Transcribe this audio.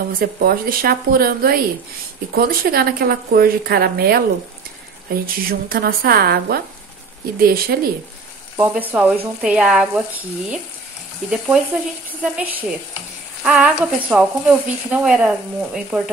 Então, você pode deixar apurando aí. E quando chegar naquela cor de caramelo, a gente junta a nossa água e deixa ali. Bom, pessoal, eu juntei a água aqui e depois a gente precisa mexer. A água, pessoal, como eu vi que não era importante